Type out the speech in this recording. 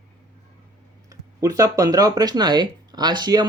पुढचा 15वा प्रश्न आहे, आशिया.